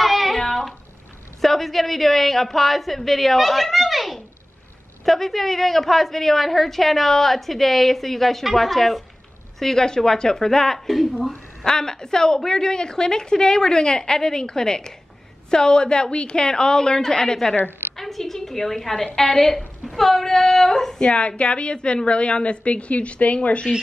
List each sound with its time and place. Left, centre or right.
0.0 s a sound: centre
0.4 s bathtub: centre
1.4 s a woman's voice: centre
11.0 s speech: centre
11.6 s a woman's voice: centre
17.9 s a sound: centre
19.1 s a woman's voice: centre
21.4 s a woman's voice: left